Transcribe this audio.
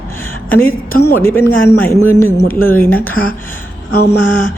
อันนี้ทั้งหมดนี้เป็นงานใหม่มือหนึ่งหมดเลยนะคะ เอามา